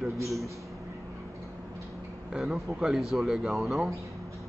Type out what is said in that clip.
Vira, vira. É, não focalizou legal, não.